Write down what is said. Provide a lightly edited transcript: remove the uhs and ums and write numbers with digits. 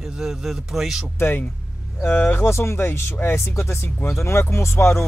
De eixo? Tem. A relação de eixo é 50-50, não é como o Subaru.